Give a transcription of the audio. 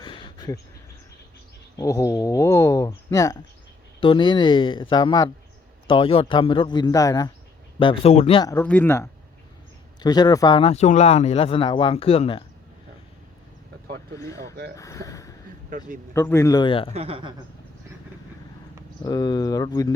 โอ้โห เนี่ย ตัวนี้นี่สามารถต่อยอดทำเป็นรถวินได้นะ แบบสูตรเนี่ย รถวินอ่ะไม่ใช่รถฟางนะ ช่วงล่างนี่ลักษณะวางเครื่องเนี่ย ถ้าถอดชุดนี้ออกก็ รถวิน รถวินเลยอ่ะ เออ รถวิน